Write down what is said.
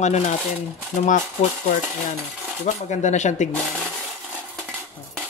Ano natin, ng mga food court. Ayan. Diba maganda na siyang tignan?